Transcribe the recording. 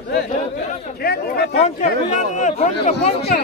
Понка, понка, понка.